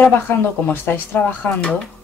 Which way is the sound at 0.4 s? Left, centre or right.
Left.